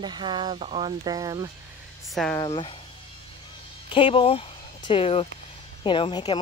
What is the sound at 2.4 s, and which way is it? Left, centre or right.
Speech, left.